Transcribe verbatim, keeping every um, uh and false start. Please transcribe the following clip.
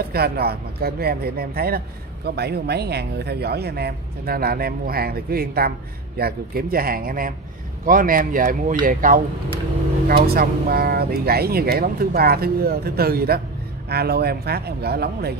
Kênh rồi mà kênh của em thì anh em thấy đó, có bảy mươi mấy ngàn người theo dõi nha anh em, cho nên là anh em mua hàng thì cứ yên tâm và kiểm tra hàng anh em. Có anh em về mua về câu câu xong bị gãy như gãy lóng thứ ba, thứ thứ tư gì đó, alo em Phát em gỡ lóng liền.